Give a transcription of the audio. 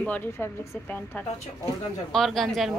বডির ফ্যাব্রিক্সে প্যান্ট থাকছে অর্গানজার।